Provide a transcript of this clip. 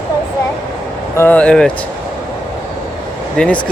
Kızı. Aa, evet. Deniz.